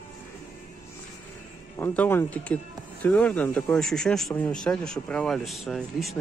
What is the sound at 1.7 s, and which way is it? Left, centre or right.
Speech, centre.